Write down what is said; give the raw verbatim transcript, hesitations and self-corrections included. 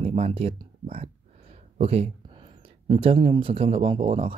នេះបានទៀតបាទ។ OK អញ្ចឹងខ្ញុំសង្ឃឹមថាបងប្អូនអរ។